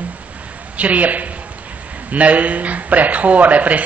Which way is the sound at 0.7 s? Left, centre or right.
Right.